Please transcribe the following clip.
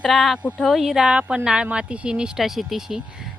कुठंही राहा, पण नाळ मातीशी निष्ठा शेतीशी.